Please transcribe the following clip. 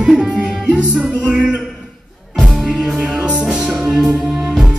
Et puis il se brûle. Il n'y a rien dans son chapeau.